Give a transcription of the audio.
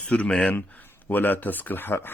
Sürmeyen ve la teskir.